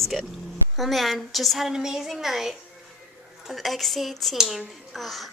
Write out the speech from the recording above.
Good. Oh man, just had an amazing night of X18. Oh,